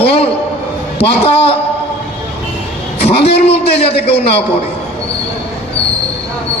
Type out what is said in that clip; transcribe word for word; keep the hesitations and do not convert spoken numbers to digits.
পাতা ফাঁদের মধ্যে যাতে কেউ না পড়ে।